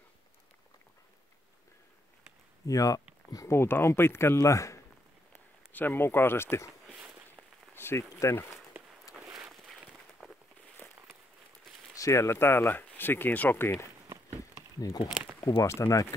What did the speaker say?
Ja puuta on pitkällä sen mukaisesti sitten siellä täällä sikin sokin, niin kuin kuvasta näkyy.